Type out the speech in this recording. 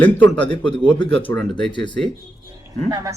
Length ఉంటుంది, కొద్దిగా ఓపికగా చూడండి దయచేసి.